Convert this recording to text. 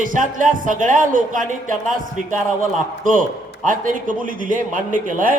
देशातल्या सगळ्या लोकांनी त्यांना स्वीकारावं लागतं. आज त्यांनी कबुली दिली आहे, मान्य केलंय.